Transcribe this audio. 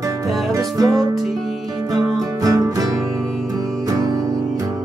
That was floating on the breeze.